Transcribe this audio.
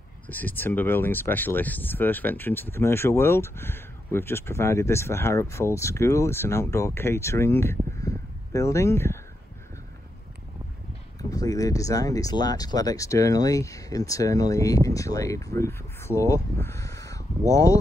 This is Timber Building Specialists' first venture into the commercial world. We've just provided this for Harrop Fold School. It's an outdoor catering building. Completely designed. It's larch clad externally, internally insulated roof, floor, walls.